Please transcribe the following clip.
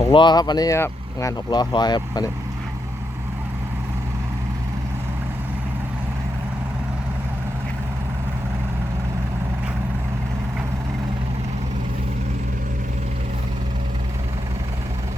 6 ล้อครับวันนี้ครับงาน6 ล้อทอยครับวันนี้